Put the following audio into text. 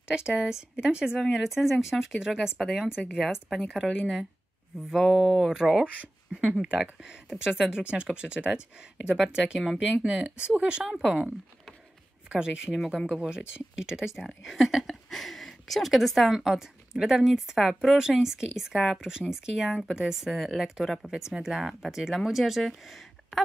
Cześć, cześć! Witam się z Wami recenzją książki Droga spadających gwiazd pani Karoliny Worosz. Tak, to przez ten druk ciężko przeczytać. I zobaczcie, jaki mam piękny, suchy szampon. W każdej chwili mogłam go włożyć i czytać dalej. Książkę dostałam od wydawnictwa Pruszyński i Ska, Pruszyński Young, bo to jest lektura, powiedzmy, bardziej dla młodzieży. A